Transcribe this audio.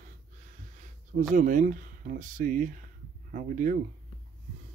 So we'll zoom in and let's see how we do.